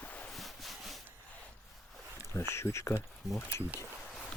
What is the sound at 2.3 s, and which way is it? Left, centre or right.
Speech, left.